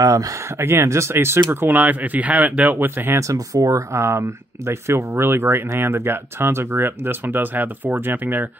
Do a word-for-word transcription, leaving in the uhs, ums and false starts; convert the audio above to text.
Um, again, just a super cool knife. If you haven't dealt with the Hansen before, um, they feel really great in hand. They've got tons of grip. This one does have the forward jimping there.